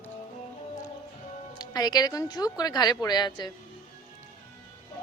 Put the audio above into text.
আর একে দেখুন চুপ করে ঘাড়ে পড়ে আছে।